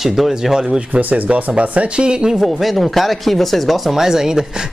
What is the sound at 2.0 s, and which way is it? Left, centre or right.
Speech, right.